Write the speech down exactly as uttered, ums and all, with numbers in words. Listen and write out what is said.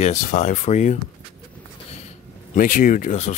S five for you. Make sure you subscribe.